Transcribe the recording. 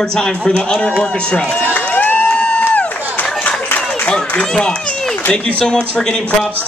Time for the Utter Orchestra. Oh, good props. Thank you so much for getting props.